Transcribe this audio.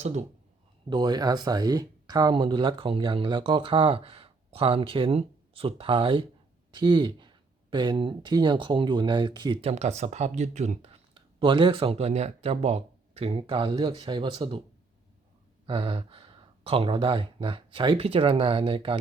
สดุ โดยอาศัยค่าโมดูลัสของยังแล้วก็ค่าความเค้นสุดท้ายที่ยังคงอยู่ในขีดจำกัดสภาพยืดหยุ่น ตัวเลข 2 ตัวเนี้ยจะบอกถึงการเลือกใช้วัสดุ ของเราได้นะใช้พิจารณาในการ